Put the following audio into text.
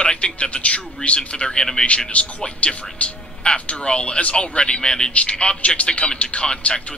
But I think that the true reason for their animation is quite different. After all, as already managed, objects that come into contact with